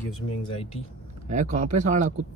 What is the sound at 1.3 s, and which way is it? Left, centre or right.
Speech, right.